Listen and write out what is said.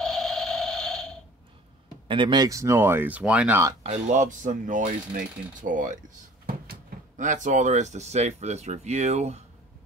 And it makes noise. Why not? I love some noise-making toys. And that's all there is to say for this review.